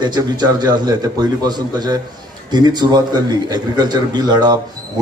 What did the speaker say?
त्याचे विचार जे आसले ते पयलीं पासून कशे तेणीच सुरवात केल्ली एग्रीकल्चर बील हाडप.